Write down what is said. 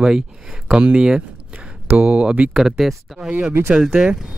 भाई, कम नहीं है। तो अभी करते हैं भाई, अभी चलते हैं।